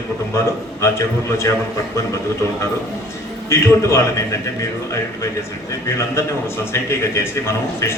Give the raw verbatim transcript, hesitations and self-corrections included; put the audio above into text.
కుటుంబాలు ఆ చెరువుల్లో చేపలు పట్టుకొని బతుకుతూ ఉంటారు. ఇటువంటి వాళ్ళని ఏంటంటే మీరు ఐడెంటిఫై చేసినట్టే వీళ్ళందరినీ ఒక సొసైటీగా చేసి మనం ఫిష్.